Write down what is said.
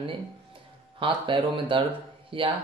हाथ पैरों में दर्द या।